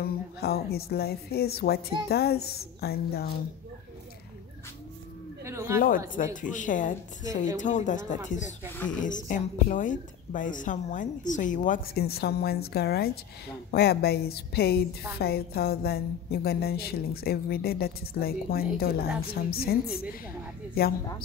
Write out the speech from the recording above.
How his life is, what he does, and lots that we shared. So he told us that he is employed by someone. So he works in someone's garage, whereby he's paid 5,000 Ugandan shillings every day. That is like $1 and some cents. Yeah.